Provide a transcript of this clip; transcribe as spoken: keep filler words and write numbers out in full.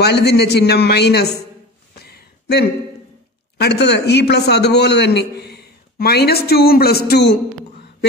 വലുതിന്റെ ചിഹ്നം minus. Then അടുത്തത് ഈ പ്ലസ് അതുപോലെ തന്നെ മൈനസ് ടൂവും പ്ലസ് ടൂവും.